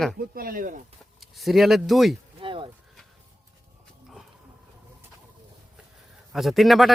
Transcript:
খুদ পেলে নেবে না। সিরিয়ালের 2। হ্যাঁ ভাই। আচ্ছা, 3 নাম্বারটা।